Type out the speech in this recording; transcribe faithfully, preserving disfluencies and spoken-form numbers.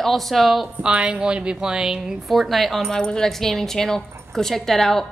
Also, I'm going to be playing Fortnite on my WizardX Gaming channel. Go check that out.